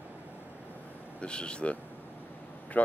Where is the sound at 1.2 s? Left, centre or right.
Centre.